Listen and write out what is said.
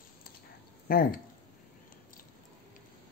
হ্যাঁ।